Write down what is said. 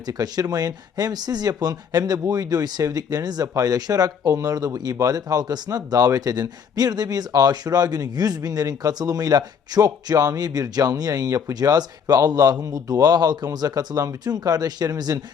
Kaçırmayın. Hem siz yapın hem de bu videoyu sevdiklerinizle paylaşarak onları da bu ibadet halkasına davet edin. Bir de biz Aşura günü 100 binlerin katılımıyla çok cami bir canlı yayın yapacağız ve Allah'ın bu dua halkamıza katılan bütün kardeşlerimizin